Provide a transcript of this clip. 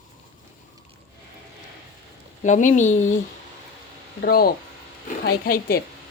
เราไม่มี โรคภัยไข้เจ็บ